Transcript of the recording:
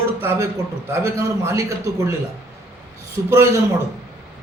ತಾವೇ ಕೊಟ್ಟರು. ತಾಬೇಕಂದ್ರೆ ಮಾಲೀಕತ್ವ ಕೊಡಲಿಲ್ಲ, ಸೂಪರ್ವೈಸನ್ ಮಾಡೋದು.